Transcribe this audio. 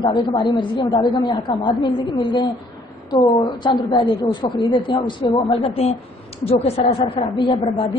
मुताबिक, हमारी मर्ज़ी के मुताबिक हमें अहकामात मिल गए हैं, तो चंद रुपए दे के उसको ख़रीद लेते हैं और उस पर वो अमल करते हैं, जो कि सरासर ख़राबी है, बर्बादी।